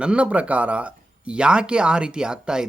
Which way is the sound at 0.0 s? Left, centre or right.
Right.